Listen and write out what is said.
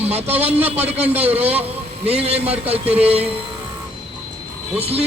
ಮತವನ್ನ ಪಡ್ಕೊಂಡವರು ನೀವೇನ್ ಮಾಡ್ಕೊಳ್ತೀರಿ? ಮುಸ್ಲಿಂ.